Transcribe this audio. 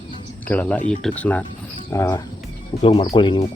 ಕೇಳಲ್ಲ. ಈ ಟ್ರಿಕ್ಸ್ನ ಉಪಯೋಗ ಮಾಡ್ಕೊಳ್ಳಿ ನೀವು.